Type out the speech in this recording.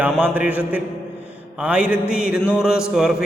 ഗ്രാമാന്തരീക്ഷത്തിൽ 1200 square.